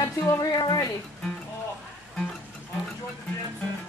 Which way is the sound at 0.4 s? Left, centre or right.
Left.